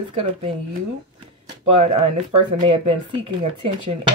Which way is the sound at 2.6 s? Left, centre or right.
Centre.